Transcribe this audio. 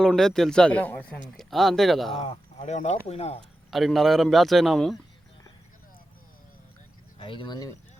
ఉండేది తెలుసా అది? అంతే కదా. ఆడే ఉండవా పోయినా? అడిగి నలుగురం బ్యాచ్ అయినాము. 5 మంది.